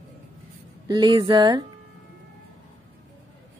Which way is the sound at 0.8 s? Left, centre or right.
Centre.